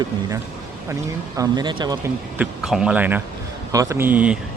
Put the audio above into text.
ตึกนี้นะ อันนี้ไม่แน่ใจว่าเป็นตึกของอะไรนะ เขาก็จะมี